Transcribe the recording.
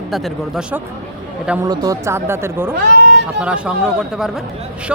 দাঁতের গরু দর্শক, এটা মূলত 4 দাঁতের গরু, আপনারা সংগ্রহ করতে পারবেন।